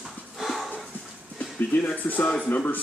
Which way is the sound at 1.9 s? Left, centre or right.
Left.